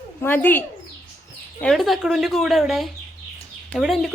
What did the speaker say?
മതി. എവിടെ തക്കടുവിന്റെ കൂടെ? എവിടെ എവിടെ എന്റെ?